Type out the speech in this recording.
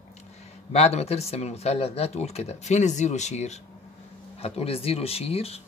بعد ما ترسم المثلث ده تقول كده فين ال zero shear؟ هتقول ال zero shear.